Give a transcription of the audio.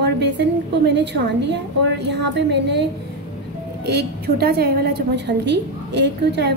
और बेसन को मैंने छान लिया और यहाँ पे मैंने एक छोटा चाय वाला चम्मच हल्दी, एक चाय।